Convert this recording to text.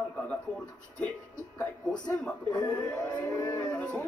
ンカーが通るときって1回5000万とか。そん